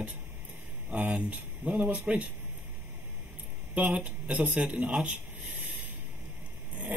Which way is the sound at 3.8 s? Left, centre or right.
Right.